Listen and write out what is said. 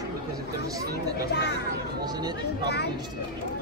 Because if there's a scene that doesn't have any animals in it, it's probably just.